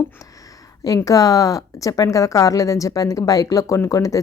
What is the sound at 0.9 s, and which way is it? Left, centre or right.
A woman's voice, left.